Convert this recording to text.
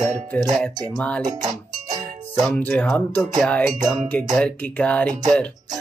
घर पे रहते मालिक हम, समझे हम तो क्या है गम के घर की कारीगर।